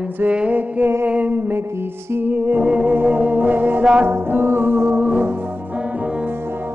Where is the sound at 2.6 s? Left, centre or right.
Right.